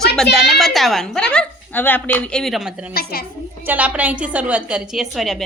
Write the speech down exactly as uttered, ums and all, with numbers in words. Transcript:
બધાને બતાવવાનું, બરાબર? હવે આપણે એવી- એવી રમત રમીશું. ચાલો, આપણે અહીંથી શરૂઆત કરી છે, ઐશ્વર્યાબેન.